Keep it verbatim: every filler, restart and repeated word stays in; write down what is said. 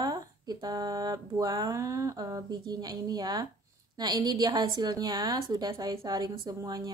Kita buang e, bijinya ini ya. Nah, ini dia hasilnya, sudah saya saring semuanya.